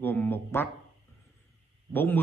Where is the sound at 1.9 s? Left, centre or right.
Centre.